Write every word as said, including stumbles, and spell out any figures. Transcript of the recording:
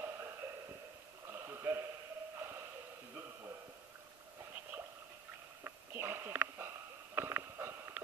She'll get it. She's looking for it. Right there. Get right there.